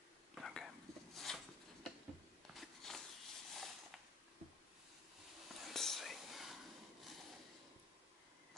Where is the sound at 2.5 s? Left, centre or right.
Centre.